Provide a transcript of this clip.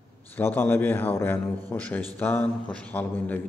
سڵاوتان لەبێ هاوڕێیان و خۆشەویستان، خۆشحاڵ بووین لە.